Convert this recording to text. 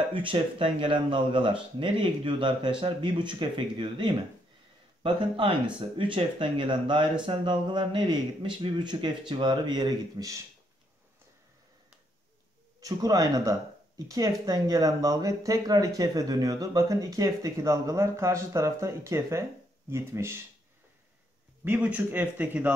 3F'ten gelen dalgalar nereye gidiyordu arkadaşlar? 1,5F'e gidiyordu değil mi? Bakın aynısı. 3F'ten gelen dairesel dalgalar nereye gitmiş? 1,5F civarı bir yere gitmiş. Çukur aynada 2F'ten gelen dalga tekrar 2F'e dönüyordu. Bakın 2F'teki dalgalar karşı tarafta 2F'e gitmiş. 1,5F'teki